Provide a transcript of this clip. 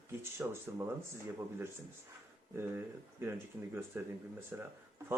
Geçiş alıştırmalarını siz yapabilirsiniz. Bir öncekinde gösterdiğim gibi mesela fa.